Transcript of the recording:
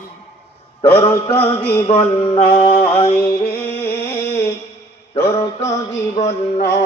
তোর তো জীবন নয় রে, তোর তো জীবন।